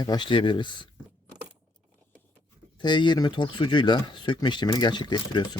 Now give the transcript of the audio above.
Başlayabiliriz. T20 torks ucuyla sökme işlemini gerçekleştiriyorsunuz.